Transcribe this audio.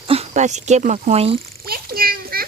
ป้าสิเก็บหมักหอย